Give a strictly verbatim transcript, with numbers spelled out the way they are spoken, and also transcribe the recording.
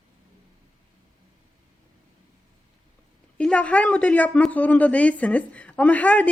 İlla her modeli yapmak zorunda değilsiniz ama her